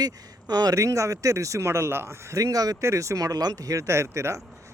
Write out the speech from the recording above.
Ring ಆಗುತ್ತೆ, receive ಮಾಡಲ್ಲ, ring ಆಗುತ್ತೆ, ರಿಸೀವ್ ಮಾಡಲ್ಲ ಅಂತ ಹೇಳ್ತಾ ಇರ್ತೀರ.